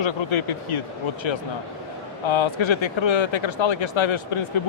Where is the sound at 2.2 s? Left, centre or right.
Left.